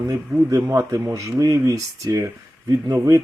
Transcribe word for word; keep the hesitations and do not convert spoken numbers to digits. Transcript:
Не буде мати можливість відновити.